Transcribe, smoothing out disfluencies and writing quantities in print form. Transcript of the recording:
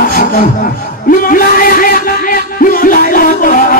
Lu.